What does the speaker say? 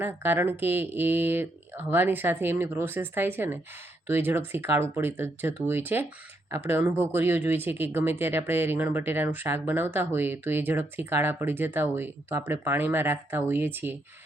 કારણ કે એ હવાની સાથે એમની પ્રોસેસ થાય છે ને, તો એ ઝડપથી કાળું પડી જતું હોય છે. આપણે અનુભવ કર્યો જ હોય છે કે ગમે ત્યારે આપણે રીંગણ બટેટાનું શાક બનાવતા હોઈએ તો એ ઝડપથી કાળા પડી જતા હોય, તો આપણે પાણીમાં રાખતા હોઈએ છીએ.